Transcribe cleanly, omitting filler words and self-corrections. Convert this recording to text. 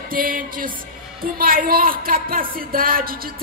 Competentes, com maior capacidade de